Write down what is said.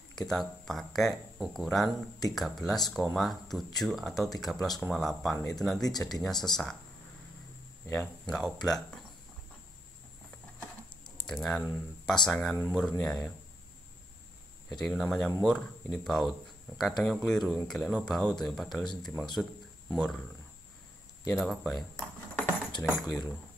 Kita pakai ukuran 13,7 atau 13,8, itu nanti jadinya sesak ya, nggak oblak dengan pasangan murnya ya. Jadi ini namanya mur, ini baut. Kadang yang keliru, gelekno baut ya, padahal sing dimaksud mur. Ya enggak apa-apa ya, jenenge keliru.